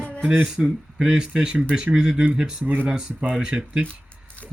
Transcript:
PlayStation 5'imizi dün Hepsiburada'dan sipariş ettik.